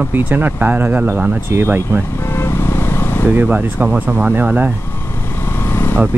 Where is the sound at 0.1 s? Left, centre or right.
Right.